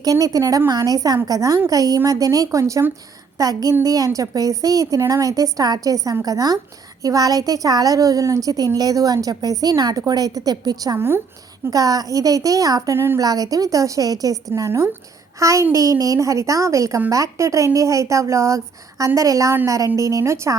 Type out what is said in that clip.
చికెన్ని తినడం మానేసాం కదా, ఇంకా ఈ మధ్యనే కొంచెం తగ్గింది అని చెప్పేసి తినడం అయితే స్టార్ట్ చేసాం కదా. ఇవాళ అయితే చాలా రోజుల నుంచి తినలేదు అని చెప్పేసి నాటుకోడి అయితే తెప్పించాము. ఇంకా ఇదైతే ఆఫ్టర్నూన్ బ్లాగ్ అయితే మీతో షేర్ చేస్తున్నాను. హాయ్ అండి, నేను Haritha. Welcome back to trendy Haritha vlogs. అందరు ఎలా ఉన్నారండి? నేను చాలా